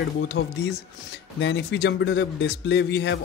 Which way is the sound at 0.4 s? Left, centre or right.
Left.